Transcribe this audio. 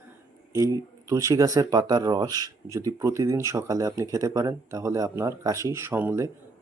এই তুলসী গাছের পাতার রস যদি প্রতিদিন সকালে আপনি খেতে পারেন, তাহলে আপনার কাশি সমূলে।